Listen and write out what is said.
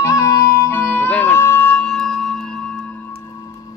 रुको एक मिनट।